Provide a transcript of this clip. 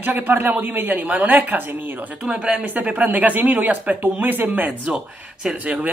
Già che parliamo di mediani, ma non è Casemiro. Se tu mi stai per prendere Casemiro, io aspetto un mese e mezzo. Se